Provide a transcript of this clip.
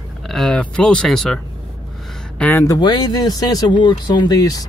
Flow sensor. And the way the sensor works on this